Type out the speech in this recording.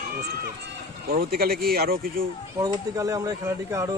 অনুষ্ঠিত হচ্ছে। পরবর্তীকালে কি আরও কিছু? পরবর্তীকালে আমরা এই খেলাটিকে আরও